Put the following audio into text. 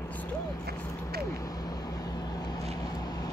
Stój, stój.